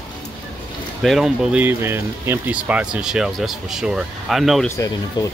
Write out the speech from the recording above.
They don't believe in empty spots and shelves, that's for sure. I noticed that in the Philippines.